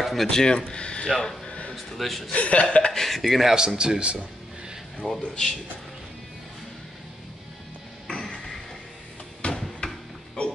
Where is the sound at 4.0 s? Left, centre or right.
Right.